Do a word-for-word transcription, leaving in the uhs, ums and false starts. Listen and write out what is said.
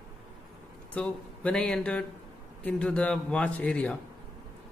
So when I entered into the watch area,